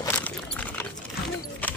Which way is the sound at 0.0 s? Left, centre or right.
Centre.